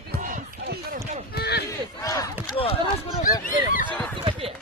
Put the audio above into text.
Хорош, хорош. Через Тимофея.